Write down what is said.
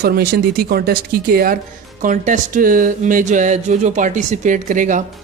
Information दी थी contest की कि यार कॉन्टेस्ट में जो है जो जो पार्टिसिपेट करेगा।